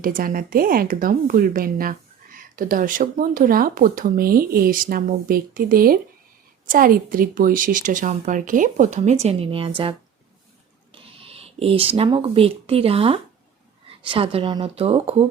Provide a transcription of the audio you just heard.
জানাতে একদম ভুলবেন না। তো দর্শক বন্ধুরা, প্রথমেই এস নামক ব্যক্তিদের চারিত্রিক বৈশিষ্ট্য সম্পর্কে প্রথমে জেনে নেওয়া যাক। এস নামক ব্যক্তিরা সাধারণত খুব